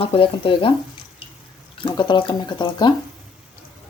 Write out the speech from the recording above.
ಕುದಿಯಕಂತ ಈಗ. Make ತಳಕ make ತಳಕ.